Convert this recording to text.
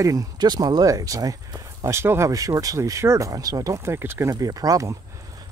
Just my legs. I still have a short sleeve shirt on, so I don't think it's going to be a problem.